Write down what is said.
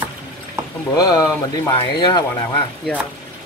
Hôm bữa mình đi mài nhá bạn nào ha. Dạ.